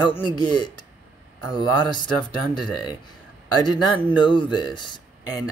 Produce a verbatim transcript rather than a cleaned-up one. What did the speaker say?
Helped me get a lot of stuff done today. I did not know this, and